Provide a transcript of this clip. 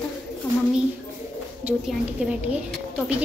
और मम्मी ज्योति आंटी के बैठी है। तो अभी।